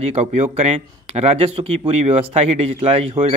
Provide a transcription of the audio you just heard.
का उपयोग करें। राजस्व की पूरी व्यवस्था ही डिजिटलाइज हो।